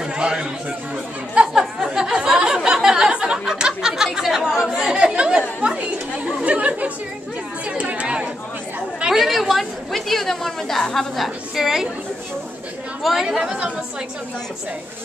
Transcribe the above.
Tying them since you went through. It takes that long. Funny. Do you want a picture? We're gonna do one with you, then one with that. How about that? Okay, ready? One. That was almost like something you'd say.